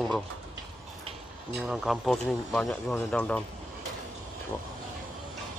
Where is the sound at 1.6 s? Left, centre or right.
Centre.